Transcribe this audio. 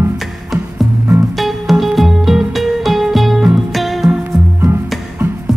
(no speech)